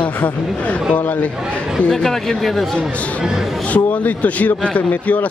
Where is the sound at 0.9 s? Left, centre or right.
Left.